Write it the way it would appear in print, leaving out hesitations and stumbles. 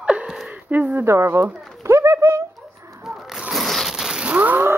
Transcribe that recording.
This is adorable. Keep ripping.